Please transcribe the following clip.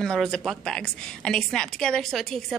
In little Ziploc bags, and they snap together so it takes up